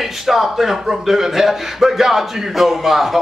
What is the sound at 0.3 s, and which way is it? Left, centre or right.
A man's voice, centre.